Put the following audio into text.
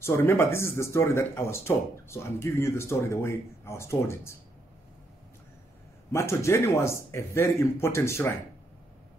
So remember, this is the story that I was told. So I'm giving you the story the way I was told it. Matojeni was a very important shrine.